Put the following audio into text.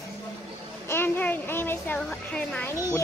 And her name is Hermione.